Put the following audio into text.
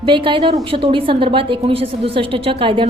बेकायदा वृक्षतोडी संदर्भात 1967च्या कायद्यानुसार.